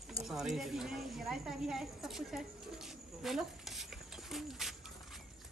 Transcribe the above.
ये खीरे भी हैं, ये रायता भी है, सब कुछ है। ये लो।